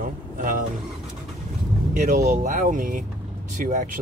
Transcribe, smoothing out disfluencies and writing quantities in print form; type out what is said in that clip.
It'll allow me to actually